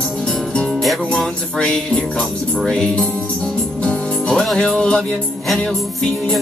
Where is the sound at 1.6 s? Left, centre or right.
Left.